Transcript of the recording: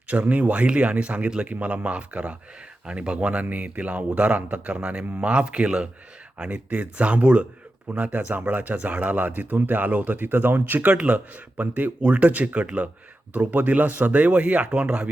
चरणी वाहिली आणि सांगितलं की मला माफ करा. आणि भगवानांनी तिला उदार अंतःकरणाने माफ केलं आणि ते जांभूळ पुन्हा त्या जांभळाच्या झाडाला जिथून ते आलं होतं तिथं जाऊन चिकटलं, पण ते उलटं चिकटलं. द्रौपदीला सदैव ही आठवण राहावी.